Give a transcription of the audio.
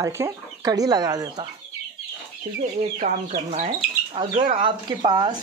के कड़ी लगा देता, ठीक है। एक काम करना है, अगर आपके पास।